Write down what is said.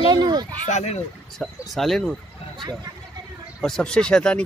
सालेनूर। सालेनूर, अच्छा। और सबसे शैतानी?